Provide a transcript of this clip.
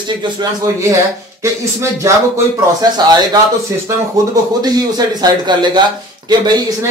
जो स्टूडेंट्स वो ये है कि इसमें जब कोई प्रोसेस आएगा तो सिस्टम खुद ब खुद ही उसे डिसाइड कर लेगा कि भाई इसने।